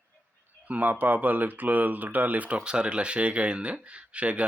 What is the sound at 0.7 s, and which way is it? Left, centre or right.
Speech, right.